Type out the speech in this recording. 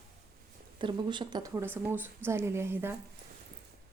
तर बघू शकता थोडंसं मऊसूद झालेली आहे डाळ.